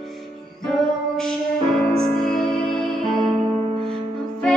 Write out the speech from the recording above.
In oceans deep, my